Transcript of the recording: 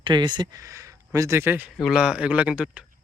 হয়ে গেছি। আমি যদি দেখাই, এগুলা কিন্তু।